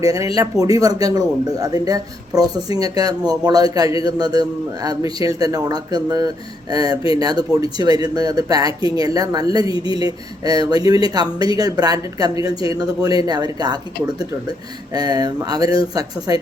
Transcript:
അങ്ങനെ എല്ലാ പൊടി വർഗ്ഗങ്ങളും ഉണ്ട്. അതിന്റെ പ്രോസസ്സിങ്ങൊക്കെ മുളക് കഴുകുന്നതും മെഷീനിൽ തന്നെ ഉണക്കുന്നത്, പിന്നെ അത് പൊടിച്ച് വരുന്നത്, അത് പാക്കിങ് എല്ലാം നല്ല രീതിയിൽ വലിയ വലിയ കമ്പനികൾ, ബ്രാൻഡഡ് കമ്പനികൾ ചെയ്യുന്നത് പോലെ തന്നെ അവർക്ക് ആക്കി കൊടുത്തിട്ടുണ്ട്. അവർ സക്സസ് ആയിട്ട്.